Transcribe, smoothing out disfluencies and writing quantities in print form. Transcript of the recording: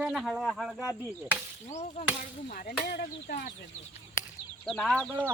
ને હળગા બી છે. હું કેમ હળગું? મારે નહીં હળગવું તમારે ભેગું. તો ના આગળ.